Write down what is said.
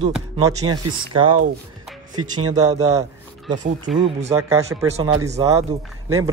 Notinha fiscal, fitinha da Full Turbos, a caixa personalizado. Lembrando.